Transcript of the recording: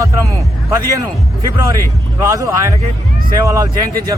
సంవత్సరము 15 ఫిబ్రవరి రోజు ఆయనకి సేవాలాల్ జయంతి.